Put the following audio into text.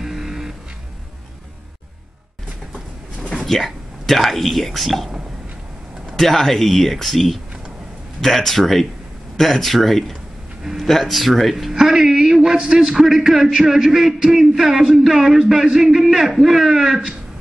Yeah, die EXE. Die EXE. That's right. That's right. That's right. Honey, what's this credit card charge of $18,000 by Zynga Networks?